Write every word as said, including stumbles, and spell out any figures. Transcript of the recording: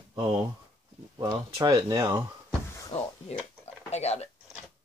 Oh, well, try it now. Oh, here. I got it.